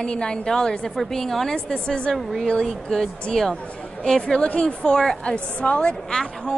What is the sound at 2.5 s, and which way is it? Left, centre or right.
A woman's voice, centre.